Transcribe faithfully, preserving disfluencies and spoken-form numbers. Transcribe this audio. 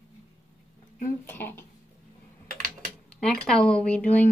Okay. Next I will be doing